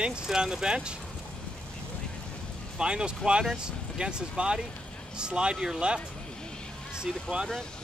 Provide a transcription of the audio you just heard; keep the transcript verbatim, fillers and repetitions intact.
Sit on the bench. Find those quadrants against his body. Slide to your left. See the quadrant?